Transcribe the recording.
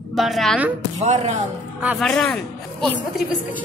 Баран. Варан. А, варан. Вот, смотри, выскочил.